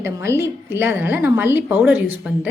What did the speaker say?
இந்த மல்லி இல்லாதனால நான் மல்லி பவுடர் யூஸ் பண்ணுறேன்.